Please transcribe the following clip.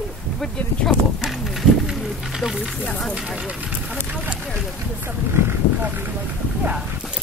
Would get in trouble. The worst thing in the whole entire world. I'm like, how's that fair? Because somebody called me like, Yeah.